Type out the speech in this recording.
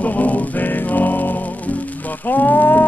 The whole thing off. But